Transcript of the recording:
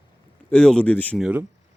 Öyle olur diye düşünüyorum.